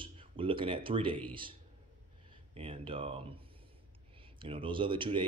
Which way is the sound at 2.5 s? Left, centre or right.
Centre.